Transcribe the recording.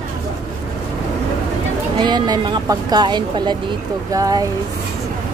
Ayan, may mga pagkain pala dito, guys.